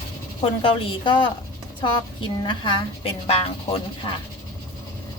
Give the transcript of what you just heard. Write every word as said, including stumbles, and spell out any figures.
คนเกาหลีก็ชอบกินนะคะ เป็นบางคนค่ะ